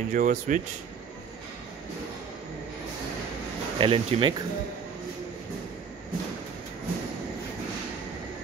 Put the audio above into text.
Changeover switch, L&T make.